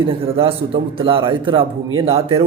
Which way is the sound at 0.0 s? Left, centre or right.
Right.